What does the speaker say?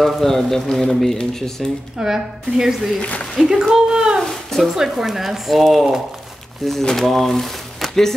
Stuff that are definitely going to be interesting. Okay, and here's the Inca Kola. Looks like corn nuts. Oh, this is a bomb. This